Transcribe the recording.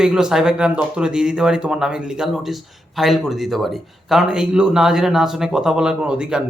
এগুলো cyber crime দপ্তরে দিয়ে দিতে পারি, তোমার নামে legal notice file করে দিতে পারি। কারণ এইগুলো না জেনে না শুনে কথা বলার কোনো অধিকার নেই।